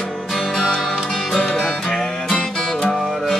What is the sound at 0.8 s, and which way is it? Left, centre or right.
Music, centre.